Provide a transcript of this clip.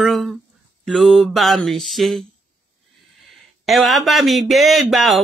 Ló bá mi ṣe. Ẹ wá bá mi gbé gbà.